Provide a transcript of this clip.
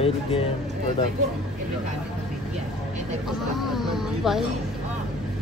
Weight gain product. À, vậy.